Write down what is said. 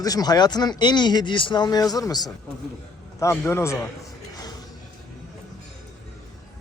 Kardeşim, hayatının en iyi hediyesini almaya hazır mısın? Hazırım. Tamam, dön o zaman.